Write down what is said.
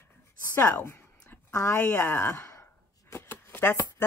So that's